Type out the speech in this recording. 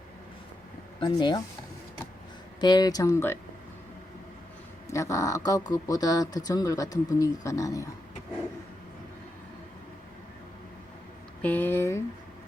맞네요. 벨 정글. 약간 아까 그것보다 더 정글 같은 분위기가 나네요. 벨.